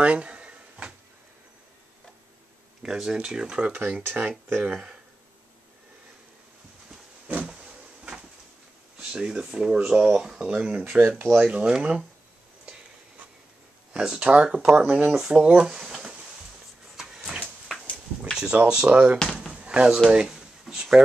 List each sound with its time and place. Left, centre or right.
0.0 s a sound: right
2.8 s speech: centre
4.0 s speech: right
4.6 s speech: centre
7.4 s a sound: centre
8.9 s speech: centre
10.8 s speech: right
11.3 s speech: centre
13.9 s speech: centre
15.6 s a sound: centre
18.3 s speech: centre
19.5 s door: right
20.1 s a sound: centre